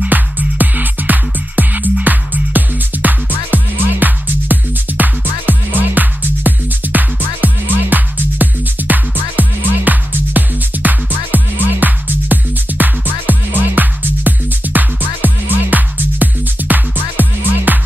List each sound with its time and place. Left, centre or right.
0.1 s music: right